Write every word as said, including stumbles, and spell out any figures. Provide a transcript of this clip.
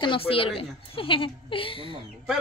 Que no sirve. Pero